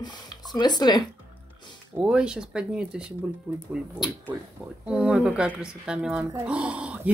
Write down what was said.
В смысле? Ой, сейчас поднимется все. Буль-буль-буль-буль-буль-буль. Ой, какая красота, Миланка. Я